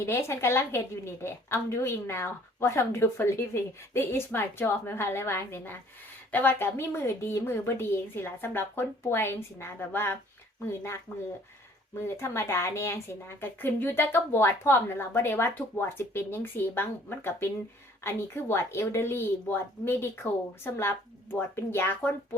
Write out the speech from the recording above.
เด้ฉันกำลังเฮ็ดอยู่นี่เด้ I'm doing now what I'm do for living. This is my job แม่นว่าอะไรวาจั่งซี้นะ แต่ว่าก็มีมื้อดีมื้อบ่ดีจังซี่ล่ะสำหรับคนป่วยจังซี่นะแบบว่ามื้อหนักมื้อธรรมดาแหน่จังซี่นะก็ขึ้นอยู่แต่กับวอร์ดพร้อมนั่นล่ะบ่ได้ว่าทุกวอร์ดสิเป็นจังซี่บางมันก็เป็นอันนี้คือวอร์ด elderly วอร์ด medical สำหรับวอร์ดเป็นยาคนป่วย